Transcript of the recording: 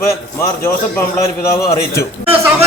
Mar Joseph Pamplany പിതാവ് അറിയിച്ചു.